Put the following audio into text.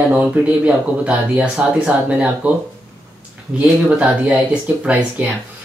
Non PTA भी आपको बता दिया, साथ ही साथ मैंने आपको ये भी बता दिया है कि इसके प्राइस क्या है।